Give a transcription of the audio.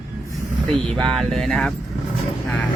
4 บานเลยนะครับ